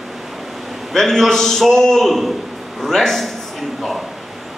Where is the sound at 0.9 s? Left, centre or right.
Centre.